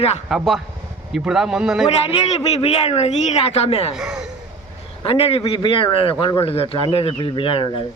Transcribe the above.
అబ్బా, ఇప్పుడు దాకా మందు అన్న. 100 రూపాయలు బిర్యానీ ఉన్నది రా స్వామి. 100 రూపాయలు బిర్యానీ ఉన్నది కొనుక్కుంటుంది. 100 రూపాయలు బిర్యానీ ఉన్నది.